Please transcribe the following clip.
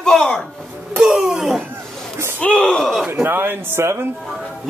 Barn! Boom! Is it 9-7?